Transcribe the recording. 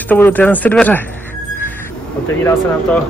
To budou tyhle ty dveře. Otevírá se nám to.